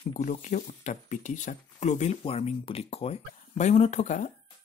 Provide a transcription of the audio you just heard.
গোলকীয় উত্তাপ বৃদ্ধি, যাক গ্ল'বেল ৱাৰ্মিং বুলি কয়। বায়ুমণ্ডলত থকা।